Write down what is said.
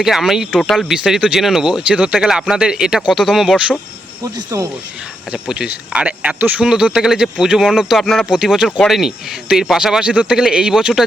থেকে আমি টোটাল বিস্তারিত জেনে নেবো যে ধরতে গেলে আপনাদের এটা কততম বর্ষ? 25তম বর্ষ। আচ্ছা, 25। আর এত সুন্দর ধরতে গেলে যে পুজো মণ্ডপ তো আপনারা প্রতি বছর করেনি, তো এর পাশাপাশি ধরতে গেলে এই বছরটা।